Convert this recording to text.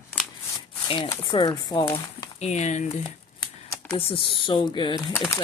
and for fall, and this is so good.